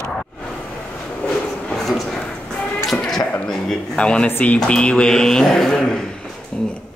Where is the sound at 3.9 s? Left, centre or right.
Centre.